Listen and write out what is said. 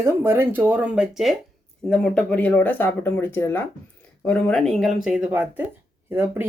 வெறும் சோறும் வச்சு இந்த முட்டை பொரியலோடு சாப்பிட்டு முடிச்சிடலாம். ஒரு முறை நீங்களும் செய்து பார்த்து இது எப்படி.